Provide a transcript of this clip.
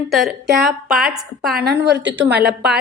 तर त्या 5 पानांवरती तुम्हाला 5